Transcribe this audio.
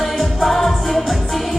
Платье пойти.